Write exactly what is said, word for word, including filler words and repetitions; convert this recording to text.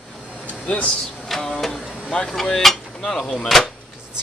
This um, microwave, not a whole minute, because it's